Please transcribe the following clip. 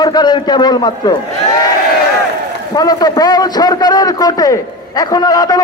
সরকারের কেবলমাত্র। ফলত বল সরকারের কোর্টে, এখন আর আদালত।